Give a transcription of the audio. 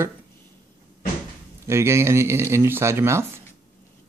Are you getting any inside your mouth?